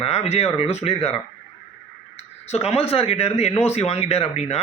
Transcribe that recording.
விஜய் அவர்களுக்கு சொல்லியிருக்காராம். So Kamal sir கிட்ட இருந்து என்ஓசி வாங்கிட்டார் அப்படின்னா.